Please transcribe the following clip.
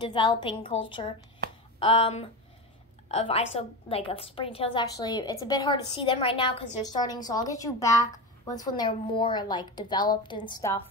Developing culture of springtails. Actually, it's a bit hard to see them right now because they're starting, so I'll get you back once when they're more like developed and stuff.